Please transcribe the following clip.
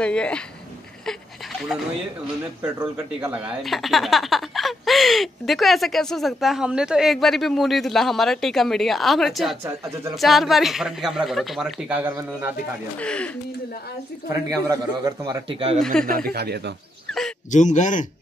ये उन्होंने पेट्रोल का टीका लगाया है। देखो ऐसा कैसे हो सकता है, हमने तो एक बार भी मुंह नहीं धुला, हमारा टीका मिट गया। आपने अच्छा, चलो, चार बार। फ्रंट कैमरा करो, तुम्हारा टीका अगर मैंने ना दिखा दिया। फ्रंट कैमरा करो, अगर तुम्हारा टीका अगर मैंने ना दिखा दिया तो। जूम कर।